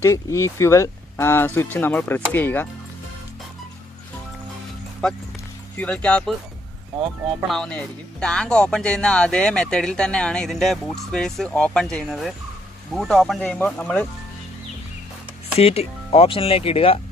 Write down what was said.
ഈ fuel switch നമ്മൾ press ചെയ്യുക. അപ്പം fuel cap open ആവുന്നതായിരിക്കും. Tank open ചെയ്യുന്ന അതേ മെത്തേഡിൽ തന്നെയാണ് ഇതിന്റെ boot space open ചെയ്യുന്നത്. ബൂട്ട് ഓപ്പൺ ചെയ്യുമ്പോൾ നമ്മൾ സീറ്റ് ഓപ്ഷനിലേക്ക് ഇടുക.